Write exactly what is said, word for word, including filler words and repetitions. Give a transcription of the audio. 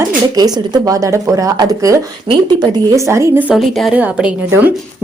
Case எடுத்து வாதாட போறா. அதுக்கு நீதிபதியே சரின்னு சொல்லிட்டாரு அப்படின்னதும்.